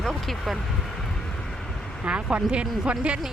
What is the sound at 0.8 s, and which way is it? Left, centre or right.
Vehicle, centre.